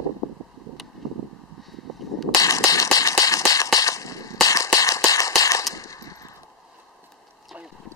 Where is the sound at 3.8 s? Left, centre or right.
Left.